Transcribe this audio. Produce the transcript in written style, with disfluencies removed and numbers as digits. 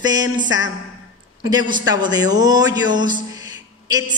FEMSA, de Gustavo de Hoyos,